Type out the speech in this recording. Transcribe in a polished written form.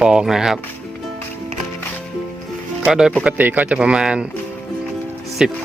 ฟองนะครับ ก็โดยปกติก็จะประมาณ 10